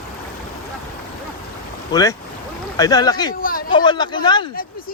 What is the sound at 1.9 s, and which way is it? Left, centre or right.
Speech, centre.